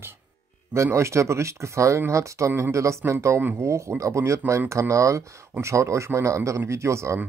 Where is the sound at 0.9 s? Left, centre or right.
Right.